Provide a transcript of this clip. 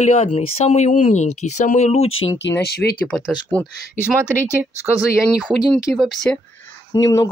Наглядный, самый умненький, самый лучшенький на свете потаскун. И смотрите, скажи, я не худенький вообще. Немного.